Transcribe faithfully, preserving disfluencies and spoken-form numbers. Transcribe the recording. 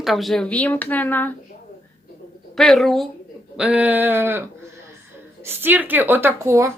Вже ввімкнена. Перу. Е- стірки отако.